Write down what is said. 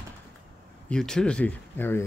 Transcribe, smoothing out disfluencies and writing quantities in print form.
Utility area.